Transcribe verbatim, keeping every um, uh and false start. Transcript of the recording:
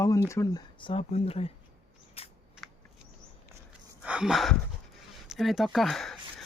బాగుంది చూడండి, సాపు ఉంది రాయి. అమ్మా, నేనైతే ఒక్క.